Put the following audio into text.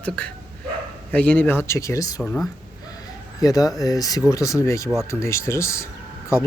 Artık ya yeni bir hat çekeriz sonra ya da sigortasını belki bu hattın değiştiririz. Kablo.